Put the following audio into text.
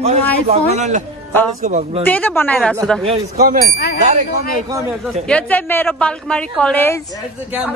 त्यही त बनाइरहेको छु त। यो चाहिँ मेरो बालकुमारी कलेज।